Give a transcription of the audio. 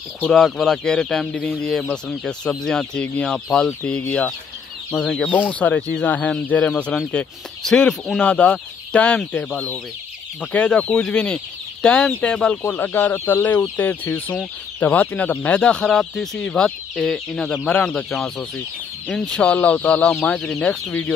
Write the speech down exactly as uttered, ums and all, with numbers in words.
खुराक वाला केरे टाइम ॾिवींदी है, मसलन के सब्जियां थी गईयां, फल थी गया, मसलन के बहुत सारे चीज़ां हैं जेरे मसलन के सिर्फ उन्हां दा टाइम टेबल होवे, बाकायदा कुछ भी नहीं। टाइम टेबल को अगर तले उत्ते थीसूं तो वत इन्हां दा मैदा खराब थीसी, वत इन्हां दा मरण दा चांस होसी। इंशाअल्लाह ताला मैं जेह्ड़ी नेक्स्ट वीडियो।